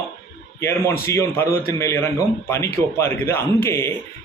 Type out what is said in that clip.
Hermon Zion பர்வதத்தின் மேல் இறங்கும் பனிக்கு ஒப்பாக இருக்குது. அங்கே